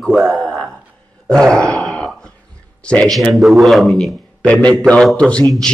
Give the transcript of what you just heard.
Qua. Ah, 600 uomini per mettere 8 sigilli.